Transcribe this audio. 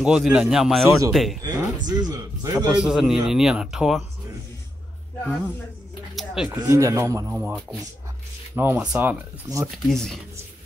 Ngozi na nyama yote. Hapo sasa ni nini anatoa? Hey, kuchinja noma noma waku. Noma sana. It's not easy.